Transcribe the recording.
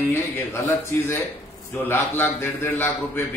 नहीं है, ये गलत चीज है। जो लाख लाख 1.5-1.5 लाख रुपए।